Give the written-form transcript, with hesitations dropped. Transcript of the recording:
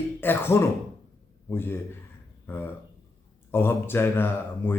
এখনও ওই যে অভাব যায় না।